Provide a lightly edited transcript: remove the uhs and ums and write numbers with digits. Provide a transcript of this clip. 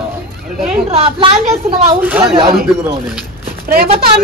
ఏంట్రా ప్లాన్ చేస్తున్నావా? ప్రేమతో.